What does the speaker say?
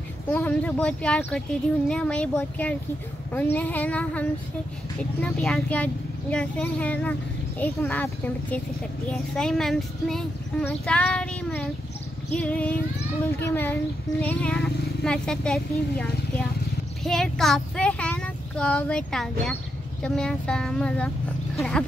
वो हमसे बहुत प्यार करती थी, उनने हमारी बहुत प्यार की, उनने है ना हमसे इतना प्यार किया जैसे है ना एक माँ अपने बच्चे से करती है। सही मैम ने, सारी मैम की स्कूल की मैम ने है ना हमारे साथ ऐसे ही प्यार किया। फिर काफ़ी है ना कोविड आ गया तो मेरा सारा मज़ा ख़राब।